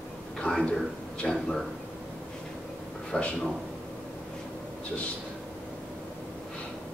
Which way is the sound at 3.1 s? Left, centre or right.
Centre.